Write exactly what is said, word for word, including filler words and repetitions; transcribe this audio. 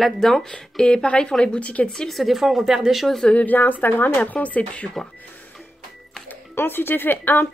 Là-dedans. Et pareil pour les boutiques Etsy, parce que des fois on repère des choses via Instagram et après on sait plus quoi. Ensuite j'ai fait un